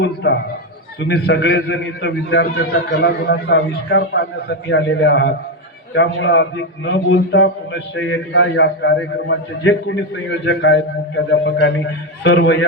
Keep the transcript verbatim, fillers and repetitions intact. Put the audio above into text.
बोलता तुम्ही सगळेजण इथं विद्यार्थ्याचा कलागुणाचा आविष्कार पाहण्यासाठी आलेले आहात. त्यामुळं अधिक न बोलता पुनश्च एकदा या कार्यक्रमाचे जे कोणी संयोजक आहेत, मुख्याध्यापकांनी सर्व या.